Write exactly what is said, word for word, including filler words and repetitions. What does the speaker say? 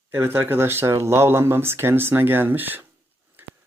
Evet arkadaşlar, lav lambamız kendisine gelmiş.